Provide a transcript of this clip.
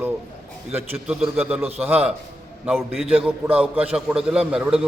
ಈಗ ಚಿತ್ರದುರ್ಗದಲ್ಲೂ ಸಹ ನಾವು ಡಿಜೆಗೂ ಕೂಡ ಅವಕಾಶ ಕೊಡೋದಿಲ್ಲ, ಮೆರವಣಿಗೆ.